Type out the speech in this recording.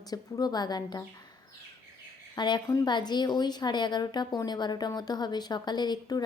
হচ্ছে পুরো বাগানটা। আর এখন বাজে ওই 11:30 11:45 মতো হবে। সকালের একটু।